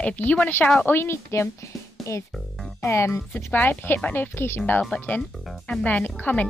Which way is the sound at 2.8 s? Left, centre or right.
Left.